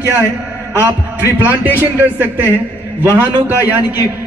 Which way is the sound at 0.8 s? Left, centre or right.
Right.